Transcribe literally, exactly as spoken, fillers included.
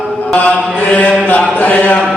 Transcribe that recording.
เตตัตยัง